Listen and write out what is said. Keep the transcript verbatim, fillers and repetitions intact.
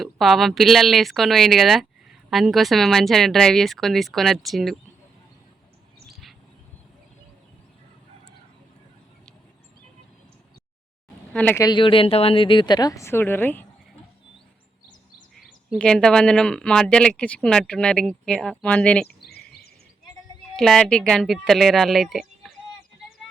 పాపం పిల్లల్ని వేసుకొని పోయిండు కదా, అందుకోసమే మంచిగా డ్రైవ్ చేసుకొని తీసుకొని వచ్చిండు. అందులోకెళ్ళి చూడు ఎంతమంది దిగుతారో చూడుర్రి. ఇంకెంతమందిని మధ్యలో ఎక్కించుకున్నట్టున్నారు ఇంక మందిని. క్లారిటీగా కనిపిస్తలేరు వాళ్ళైతే.